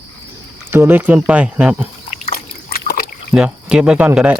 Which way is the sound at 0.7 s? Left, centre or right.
Centre.